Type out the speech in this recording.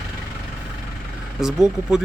Збоку.